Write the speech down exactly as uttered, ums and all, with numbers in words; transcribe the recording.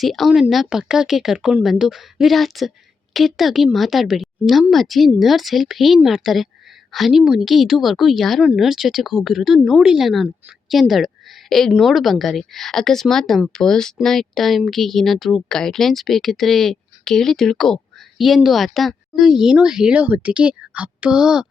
ಅವನನ್ನು ಪಕ್ಕಕ್ಕೆ ಕರ್ಕೊಂಡು ಬಂದು, ವಿರಾಟ್ ಸರ್, ಕೆಟ್ಟದಾಗಿ ಮಾತಾಡಬೇಡಿ. ನಮ್ಮ ಮಧ್ಯೆ ನರ್ಸ್ ಹೆಲ್ಪ್ ಏನು ಮಾಡ್ತಾರೆ? ಹನಿಮೂನಿಗೆ ಇದುವರೆಗೂ ಯಾರೂ ನರ್ಸ್ ಜೊತೆಗೆ ಹೋಗಿರೋದು ನೋಡಿಲ್ಲ ನಾನು ಎಂದಳು. ಈಗ ನೋಡು ಬಂಗಾರಿ, ಅಕಸ್ಮಾತ್ ನಮ್ಮ ಫಸ್ಟ್ ನೈಟ್ ಟೈಮ್ಗೆ ಏನಾದರೂ ಗೈಡ್ಲೈನ್ಸ್ ಬೇಕಿದ್ದರೆ ಕೇಳಿ ತಿಳ್ಕೊ ಎಂದು ಆತ ಏನೋ ಹೇಳೋ ಹೊತ್ತಿಗೆ ಅಪ್ಪಾ.